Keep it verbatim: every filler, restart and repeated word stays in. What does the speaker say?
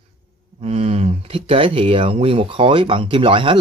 Uhm, thiết kế thì nguyên một khối bằng kim loại hết.